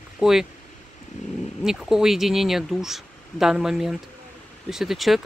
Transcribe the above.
Никакого единения душ в данный момент. То есть этот человек